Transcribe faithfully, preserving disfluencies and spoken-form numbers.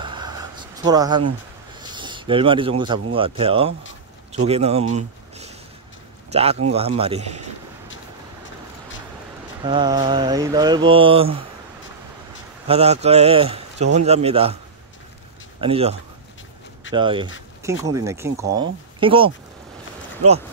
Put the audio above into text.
소라 한 열 마리 정도 잡은 것 같아요. 조개는 작은 거 한 마리. 아, 이 넓은 바닷가에 저 혼자입니다. 아니죠. 저기 킹콩도 있네. 킹콩. 킹콩! 이리와.